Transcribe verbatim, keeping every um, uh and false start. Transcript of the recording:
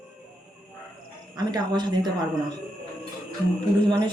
আমি টাকা পয়সা হাতে নিতে পারবো না। পুরুষ মানুষ।